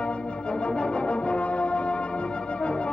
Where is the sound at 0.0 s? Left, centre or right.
Left.